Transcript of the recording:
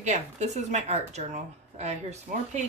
Again, this is my art journal. Here's some more pages.